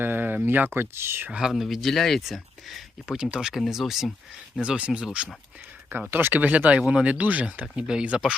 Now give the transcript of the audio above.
М'якоть гарно відділяється і потім трошки не зовсім зручно. Кажу, трошки виглядає воно не дуже, так ніби і запашок.